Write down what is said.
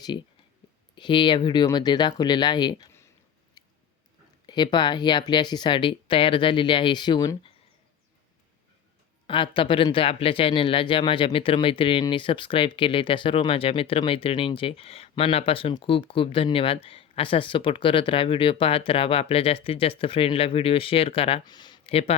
हे या व्हिडिओमध्ये दाखवलेलं आहे. हे पहा, ही आपली अशी साडी तयार झालेली आहे शिवून. आत्तापर्यंत आपल्या चॅनलला ज्या माझ्या मित्रमैत्रिणींनी सबस्क्राईब केले त्या सर्व माझ्या मित्रमैत्रिणींचे मनापासून खूप खूप धन्यवाद. असाच सपोर्ट करत राहा, व्हिडिओ पाहत राहा व आपल्या जास्तीत जास्त फ्रेंडला व्हिडिओ शेअर करा. हे पहा.